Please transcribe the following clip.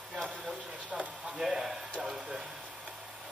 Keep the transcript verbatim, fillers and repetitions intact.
Yeah, I did notes on a stamp. Yeah, that was uh,